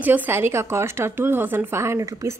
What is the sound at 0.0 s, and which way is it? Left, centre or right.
A woman's voice, right.